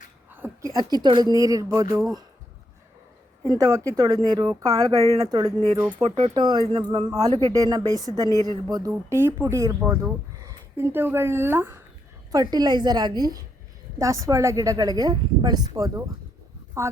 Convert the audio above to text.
ಅಕ್ಕಿ ತೊಳೆದ ನೀರಿರ್ಬೋದು, ಇಂಥವು ಅಕ್ಕಿ ತೊಳೆದ ನೀರು, ಕಾಳುಗಳನ್ನ ತೊಳೆದ ನೀರು, ಪೊಟೊಟೊ ಆಲೂಗೆಡ್ಡೆಯನ್ನು ಬೇಯಿಸಿದ ನೀರಿರ್ಬೋದು, ಟೀ ಪುಡಿ ಇರ್ಬೋದು, ಇಂಥವುಗಳನ್ನೆಲ್ಲ ಫರ್ಟಿಲೈಸರಾಗಿ ದಾಸವಾಳ ಗಿಡಗಳಿಗೆ ಬಳಸ್ಬೋದು.